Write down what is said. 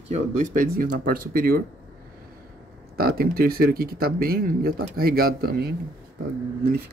Aqui, ó, dois padzinhos na parte superior. Tá, tem um terceiro aqui que tá bem, já tá carregado também, tá danificado.